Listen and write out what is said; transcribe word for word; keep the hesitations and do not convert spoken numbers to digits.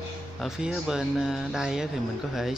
Ở phía bên đây thì mình có thể.